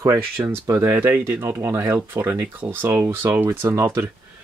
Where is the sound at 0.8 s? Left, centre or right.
Right.